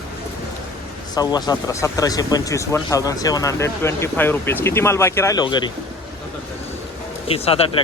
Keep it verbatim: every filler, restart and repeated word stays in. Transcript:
सव्वा सतरा, सतराशे पंचवीस, one thousand seven hundred twenty five rupees. किती माल बाकी राहिलो घरी? की सात आठ.